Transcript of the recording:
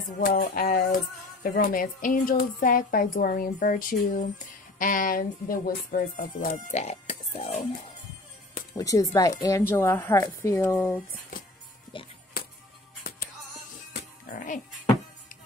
Well as the Romance Angels deck by Doreen Virtue and the Whispers of Love deck, so, which is by Angela Hartfield. Yeah. All right.